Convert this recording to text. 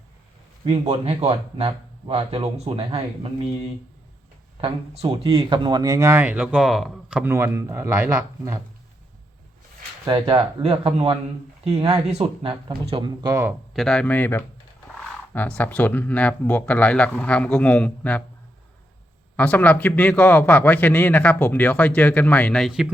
วิ่งบนให้ก่อนนะครับ ว่าจะลงสูตรไหนให้มันมี ทั้งสูตรที่คำนวณง่าย ๆ แล้วก็คำนวณหลายหลักนะครับ แต่จะเลือกคำนวณที่ง่ายที่สุดนะครับท่านผู้ชมก็จะได้ไม่แบบ สับสนนะครับ บวกกันหลายหลักบางครั้งมันก็งงนะครับ เอาสำหรับคลิปนี้ก็ฝากไว้แค่นี้นะครับผมเดี๋ยวค่อยเจอกันใหม่ในคลิป